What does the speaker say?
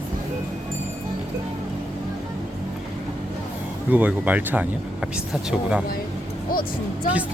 이거 봐, 이거 말차 아니야? 아, 피스타치오구나. 어, 진짜?